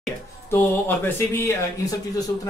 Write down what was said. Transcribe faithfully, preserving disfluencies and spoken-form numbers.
है। तो और वैसे भी इन सब चीजों से उतना।